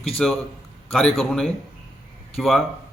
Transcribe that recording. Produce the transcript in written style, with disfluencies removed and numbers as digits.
चुकीचं कार्य करू नये किंवा.